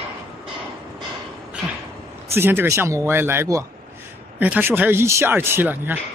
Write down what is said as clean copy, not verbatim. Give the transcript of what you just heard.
看，之前这个项目我也来过，哎，它是不是还有一期、二期了？你看。